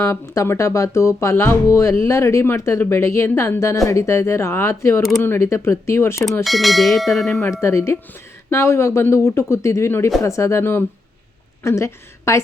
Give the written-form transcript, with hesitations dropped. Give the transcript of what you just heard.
Tomato ಬಾತು, ಪಲಾವು ಎಲ್ಲ ready ಮಾಡ್ತಾಯಿದ್ರು. ಬೆಳಗ್ಗೆಯಿಂದ ಅನ್ನದಾನ ನಡೀತಾ ಇದೆ, ರಾತ್ರಿವರೆಗೂ ನಡೀತಾ. ಪ್ರತಿ ವರ್ಷವೂ ಅಷ್ಟೇ ಇದೇ ಥರನೇ ಮಾಡ್ತಾರೆ ಇಲ್ಲಿ. ನಾವು ಇವಾಗ ಬಂದು ಊಟಕ್ಕೆ ಕೂತಿದ್ವಿ ನೋಡಿ. ಪ್ರಸಾದನೂ ಅಂದರೆ ಪಾಯಸ.